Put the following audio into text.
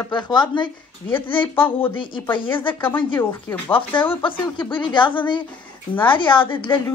Прохладной ветреной погоды и поездок командировки. Во второй посылке были вязаные наряды для